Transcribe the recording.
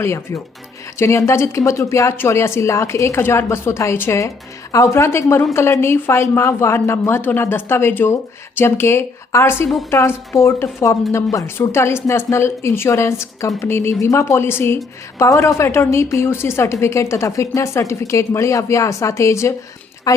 મળી આવ્યો, જેની અંદાજિત કિંમત રૂપિયા 84,01,200 થાય છે. આ ઉપરાંત એક મરૂન કલરની ફાઇલમાં વાહનના મહત્વના દસ્તાવેજો, જેમ કે RC book, transport form number 47, national insurance કંપનીની વીમા policy, power of attorney, PUC certificate તથા ફિટનેસ સર્ટિફિકેટ મળી આવ્યા. આ સાથે જ.